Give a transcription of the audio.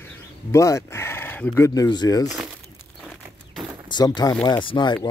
But the good news is, sometime last night while